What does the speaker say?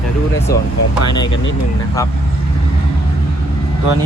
เดี๋ยวดูในส่วนของภายในกันนิดนึงนะครับ ตัวนี้